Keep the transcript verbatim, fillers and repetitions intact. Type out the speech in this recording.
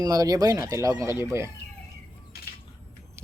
Mga kajiboy, natin lawag mga kajiboy.